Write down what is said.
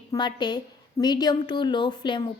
માટે medium two લો flame.